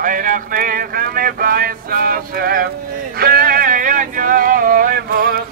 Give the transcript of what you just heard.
Reich ניחם מבית השם. זה.